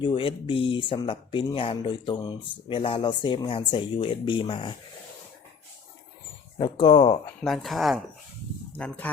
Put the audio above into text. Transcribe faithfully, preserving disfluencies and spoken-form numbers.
USB สำหรับปริ้นงานโดยตรง เวลาเราเซฟงานใส่ USB มา แล้วก็ด้านข้าง ด้านข้าง